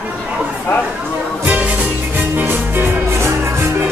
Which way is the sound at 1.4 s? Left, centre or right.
Right.